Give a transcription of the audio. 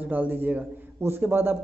डाल दीजिएगा। उसके बाद आप।